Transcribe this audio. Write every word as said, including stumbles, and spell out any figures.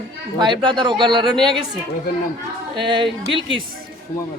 ভাই ব্রাদার ওগালারও নিয়ে গেছে। ওয়াইফের নাম কি? এই বিলকিস। সুমা।